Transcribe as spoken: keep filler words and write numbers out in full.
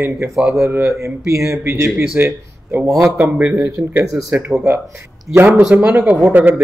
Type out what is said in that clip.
इनके father M P हैं B J P से, तो वहाँ कॉम्बिनेशन कैसे सेट होगा। यहाँ मुसलमानों का वोट अगर।